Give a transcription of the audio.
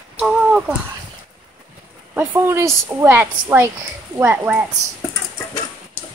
Oh god. My phone is wet, like wet, wet.